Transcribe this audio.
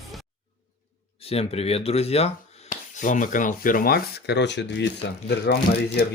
Всем привет, друзья! С вами канал Піромакс. Короче, дивіться, державна резерв.